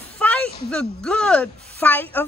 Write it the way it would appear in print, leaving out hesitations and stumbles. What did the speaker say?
Fight the good fight of